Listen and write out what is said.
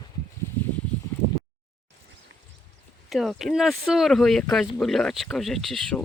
Так, і на сорго якась болячка вже чи що.